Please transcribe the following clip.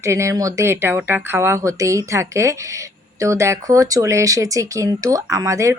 ট্রেনের মধ্যে এটা ওটা খাওয়া হতেই থাকে। তো দেখো চলে এসেছি কিন্তু আমাদের।